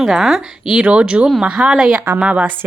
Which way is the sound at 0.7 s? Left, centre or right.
Centre.